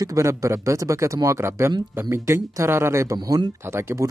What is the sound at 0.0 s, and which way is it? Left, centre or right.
Speech, right.